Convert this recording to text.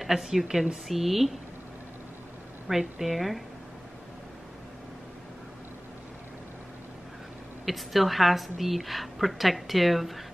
As you can see right there, it still has the protective